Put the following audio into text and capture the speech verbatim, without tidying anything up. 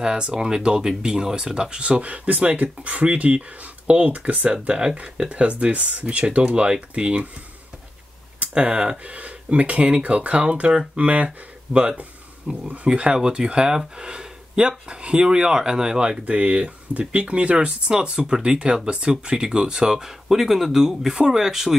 Has only Dolby B noise reduction. So this makes it pretty old cassette deck. It has this, which I don't like, the uh, mechanical counter, meh, but you have what you have. Yep, here we are, and I like the, the peak meters. It's not super detailed, but still pretty good. So what are you gonna do before we actually